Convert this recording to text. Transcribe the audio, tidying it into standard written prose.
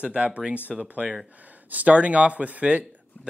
That brings to the player. Starting off with fit,